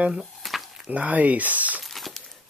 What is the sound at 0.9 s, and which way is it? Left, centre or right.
Speech, right.